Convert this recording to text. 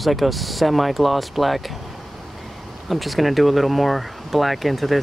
It's like a semi-gloss black. I'm just going to do a little more black into this.